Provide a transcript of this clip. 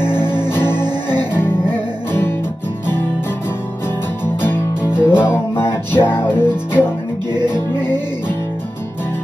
Oh, my childhood's coming to get me.